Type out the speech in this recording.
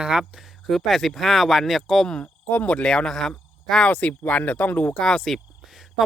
นะครับ คือ 85 วันเนี่ยก้มหมดแล้วนะครับ 90 วันเดี๋ยวต้องดู 90 ต้อง